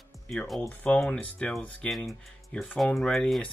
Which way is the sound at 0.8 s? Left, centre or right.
Centre.